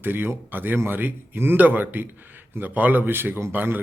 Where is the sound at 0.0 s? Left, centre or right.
Right.